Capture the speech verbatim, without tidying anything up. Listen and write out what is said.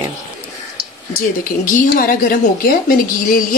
जी देखें, घी हमारा गर्म हो गया है, मैंने घी ले लिया।